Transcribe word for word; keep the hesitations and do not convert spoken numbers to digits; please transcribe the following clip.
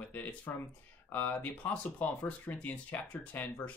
With it. It's from uh, the Apostle Paul in First Corinthians chapter ten, verse